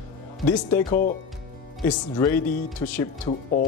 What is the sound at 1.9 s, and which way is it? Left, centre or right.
Speech, centre.